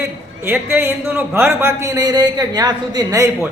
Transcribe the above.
એકેય હિન્દુનું ઘર બાકી નહીં રહે કે ત્યાં સુધી નહીં પહોંચે.